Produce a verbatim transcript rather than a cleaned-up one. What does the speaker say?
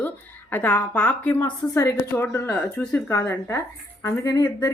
అయితే ఆ పాపకి ఏమో అస్సలు సరిగ్గా చూడడం చూసేది కాదంట. అందుకని ఇద్దరు.